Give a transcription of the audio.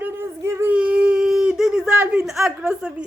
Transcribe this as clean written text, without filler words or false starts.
Gördüğünüz gibi Deniz Alp'in akrosu.